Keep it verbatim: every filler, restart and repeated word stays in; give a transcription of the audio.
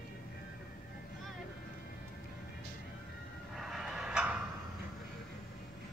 (no speech)